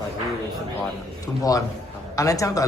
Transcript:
ต่อยที่ชุมพร ชุมพร อันนั้นช่างต่อย